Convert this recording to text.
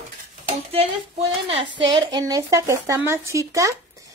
Ustedes pueden hacer en esta que está más chica.